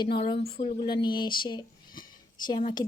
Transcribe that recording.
নরম ফুলগুলো নিয়ে এসে সে আমাকে।